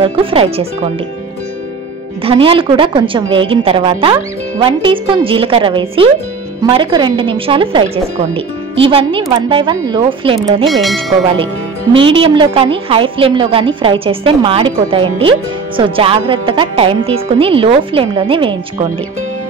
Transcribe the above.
వరకు ఫ్రై చేసుకోండి. ధనియాలు కూడా కొంచెం వేగిన తర్వాత 1 టీ స్పూన్ జీలకర్ర వేసి మరొక 2 నిమిషాలు ఫ్రై చేసుకోండి. ఇవన్నీ 1 by 1 లో ఫ్లేమ్లోనే వేయించుకోవాలి. మీడియంలో కానీ హై ఫ్లేమ్లో కానీ ఫ్రై చేస్తే మాడిపోతాయండి. సో జాగ్రత్తగా టైం తీసుకుని లో ఫ్లేమ్లోనే వేయించుకోండి.